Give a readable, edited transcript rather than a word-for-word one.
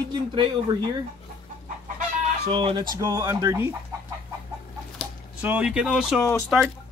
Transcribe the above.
Seedling tray over here. So let's go underneath. So you can also start.